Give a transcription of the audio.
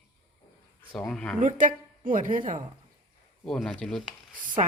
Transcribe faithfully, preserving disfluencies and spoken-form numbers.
สองห้า หลุดจักงวดเท่าเถา โอ้น่าจะหลุด ส